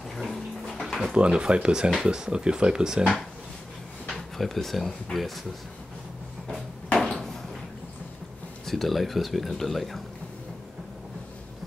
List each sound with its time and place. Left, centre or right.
0.1 s bathtub: centre
1.1 s speech: right
4.4 s speech: centre
7.0 s a sound: centre
8.6 s speech: centre